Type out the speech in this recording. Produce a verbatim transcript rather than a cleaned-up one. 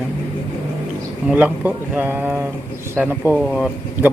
Ano lang po, ah, sana po.